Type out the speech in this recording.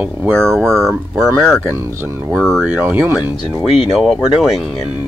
We're Americans, and we're, you know, humans, and we know what we're doing, and